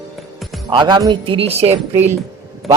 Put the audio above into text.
আগামী 30শে এপ্রিল।